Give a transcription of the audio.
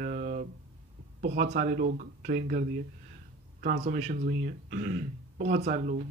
बहुत सारे लोग ट्रेन कर दिए, ट्रांसफॉर्मेशन हुई हैं बहुत सारे लोग।